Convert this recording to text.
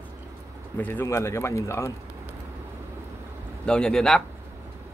Mình sẽ zoom gần để các bạn nhìn rõ hơn. Đầu nhận điện áp.